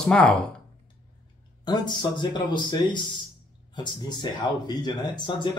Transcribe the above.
Aula. Antes, só dizer para vocês, antes de encerrar o vídeo, né? Só dizer